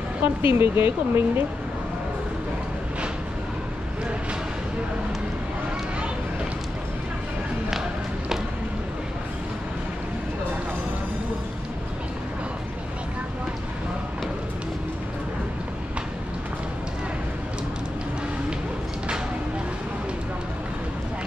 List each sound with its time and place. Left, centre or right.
0.2 s speech: right